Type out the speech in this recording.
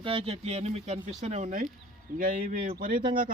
వంకాయ చెట్లు అన్నీ మీకు కనిపిస్తూనే ఉన్నాయి. ఇంకా ఇవి విపరీతంగా.